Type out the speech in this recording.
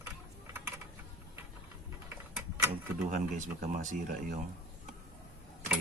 Huwag tuduhan guys, baka masira yung